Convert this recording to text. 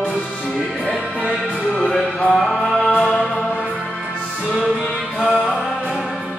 教えてくれた。過ぎた。